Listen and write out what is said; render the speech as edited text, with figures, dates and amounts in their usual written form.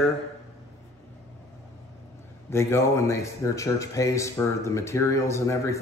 They go and their church pays for the materials and everything.